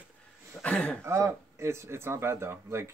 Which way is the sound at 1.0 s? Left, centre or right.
Right.